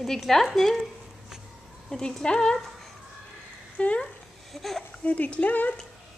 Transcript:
Är du glad nu? Är du glad? Ja? Är du glad?